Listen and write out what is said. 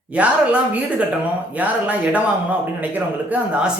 யாரெல்லாம் வீடு கட்டணும், யாரெல்லாம் இடம் வாங்கணும் அப்படின்னு நினைக்கிறவங்களுக்கு அந்த ஆசை.